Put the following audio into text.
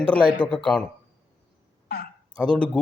സെൻട്രലായിട്ടൊക്കെ കാണും. അതുകൊണ്ട്.